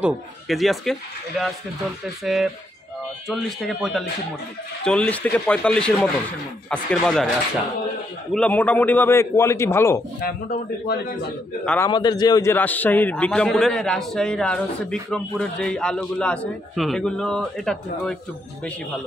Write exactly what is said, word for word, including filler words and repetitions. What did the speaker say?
কত কেজি আজকে? এটা আজকে চলতেছে চল্লিশ থেকে পঁয়তাল্লিশের মধ্যে। চল্লিশ থেকে পঁয়তাল্লিশের মতন আজকের বাজারে। আচ্ছা, এগুলো মোটামুটিভাবে কোয়ালিটি ভালো? হ্যাঁ, মোটামুটি কোয়ালিটি ভালো। আর আমাদের যে ওই যে রাজশাহীর বিক্রমপুরের, রাজশাহীর আর হচ্ছে বিক্রমপুরের যেই আলুগুলো আছে এগুলো এটার থেকেও একটু বেশি ভালো।